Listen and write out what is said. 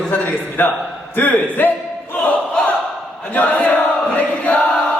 인사드리겠습니다. 둘, 셋! 안녕하세요, 블랙입니다.